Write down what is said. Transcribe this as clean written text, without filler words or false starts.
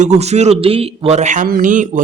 இக்ஃபிர்லி வர்ஹம்னி.